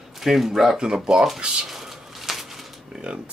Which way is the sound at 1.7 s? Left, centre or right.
Centre.